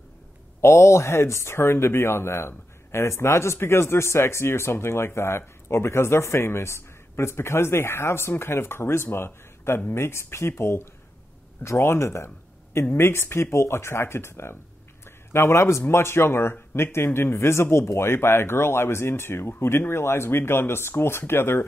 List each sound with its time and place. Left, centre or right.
0.6 s speech: left